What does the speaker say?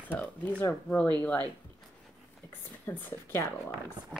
So these are really like expensive catalogs.